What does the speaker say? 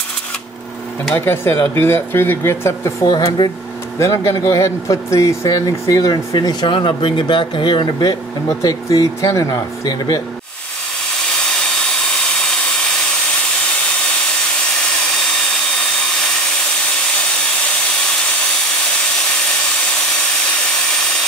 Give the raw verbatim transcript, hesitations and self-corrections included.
And like I said, I'll do that through the grits up to four hundred. Then I'm gonna go ahead and put the sanding sealer and finish on. I'll bring you back in here in a bit, and we'll take the tenon off. See you in a bit.